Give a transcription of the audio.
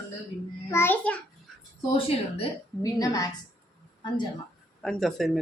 ഉണ്ട്, പിന്നെ സോഷ്യലുണ്ട്, പിന്നെ മാത്സ്. അഞ്ചെണ്ണം. അഞ്ച് അസൈൻമെന്റ്.